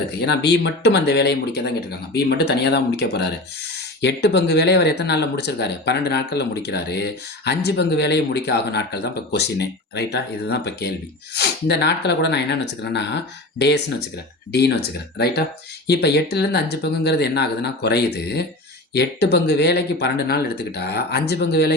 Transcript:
இருக்குது. ஏன்னா பி மட்டும் அந்த வேலையை முடிக்க தான் கேட்டிருக்காங்க. பி மட்டும் தனியாக தான் முடிக்க போகிறாரு. 8 பங்கு வேலையை அவர் எத்தனை நாளில் முடிச்சிருக்காரு? 12 நாட்களில் முடிக்கிறாரு. 5 பங்கு வேலையை முடிக்க ஆகும் நாட்கள் தான் இப்போ கொஸ்டினே. ரைட்டா? இதுதான் இப்போ கேள்வி. இந்த நாட்களை கூட நான் என்னென்னு வச்சுக்கிறேன்னா டேஸ்னு வச்சுக்கிறேன், டின்னு வச்சுக்கிறேன். ரைட்டா? இப்போ 8லேருந்து 5 பங்குங்கிறது என்ன ஆகுதுன்னா குறையுது. 8 பங்கு வேலைக்கு 12 நாள் எடுத்துக்கிட்டா 5 பங்கு வேலை.